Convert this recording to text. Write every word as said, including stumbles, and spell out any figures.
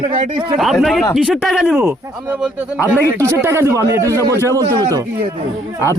আপনাকে কিসের টাকা দিব? আপনাকে কিসের টাকা দিব? আমি এটা বলতে বলতে হবে তো।